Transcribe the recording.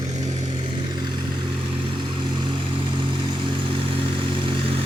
(no speech)